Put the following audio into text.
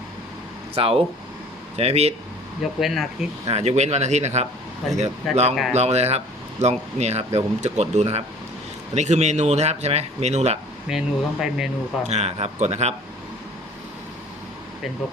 เสาร์ใช่ไหมพีท ยกเว้นอาทิตย์ ยกเว้นวันอาทิตย์นะครับ วันหยุด เดี๋ยวลอง ราชการ ลองมาเลยครับ ลองเนี่ยครับเดี๋ยวผมจะกดดูนะครับตอนนี้คือเมนูนะครับใช่ไหมเมนูหลัก เมนูต้องไปเมนูก่อน ครับกดนะครับ เป็นโปร